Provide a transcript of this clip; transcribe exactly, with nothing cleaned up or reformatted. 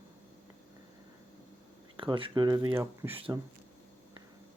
Birkaç görevi yapmıştım.